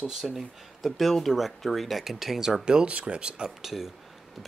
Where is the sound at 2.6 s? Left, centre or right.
Right.